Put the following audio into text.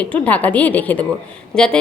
একটু ঢাকা দিয়ে রেখে দেবো, যাতে।